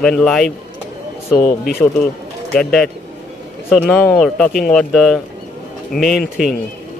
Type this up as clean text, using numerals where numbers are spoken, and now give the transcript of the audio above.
Went live, so be sure to get that. So now talking about the main thing.